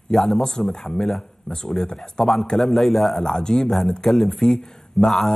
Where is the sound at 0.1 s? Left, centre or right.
Centre.